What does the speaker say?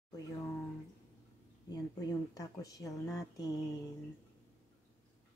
Yan po yung taco shell natin.